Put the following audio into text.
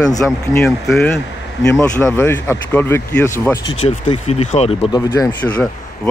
Ten zamknięty, nie można wejść, aczkolwiek jest właściciel w tej chwili chory, bo dowiedziałem się, że